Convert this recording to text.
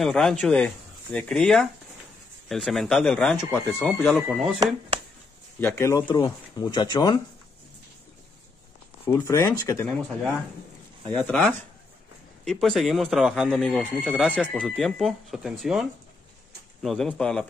El rancho de cría, el semental del rancho Cuatezón, pues ya lo conocen. Y aquel otro muchachón, full French, que tenemos allá atrás. Y pues seguimos trabajando, amigos. Muchas gracias por su tiempo, su atención. Nos vemos para la